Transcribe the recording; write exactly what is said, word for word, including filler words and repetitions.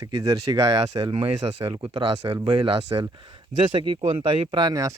की जर्शी गाय असेल, म्हैस असेल, कुत्रा असेल, बैल असेल, जसं की कोणताही प्राणी असेल.